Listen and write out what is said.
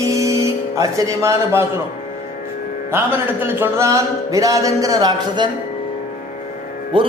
ஆச்சரியமான பாசுரம். ராமனிடத்தில் சொல்றான் விராதங்கிற ராட்சசன், ஒரு